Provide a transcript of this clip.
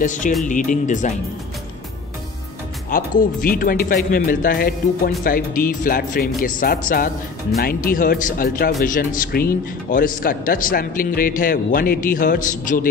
Industrial leading design. आपको V25 में मिलता है 2.5D flat frame के साथ साथ 90 hertz ultra vision screen और इसका touch sampling rate है 180 हर्ट्ज, जो।